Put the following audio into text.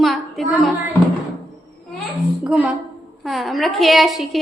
ঘুমা, তুই ঘুমা, ঘুমা। হ্যাঁ, আমরা খেয়ে আসি, খেয়ে।